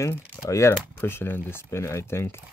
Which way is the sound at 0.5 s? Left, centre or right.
Left.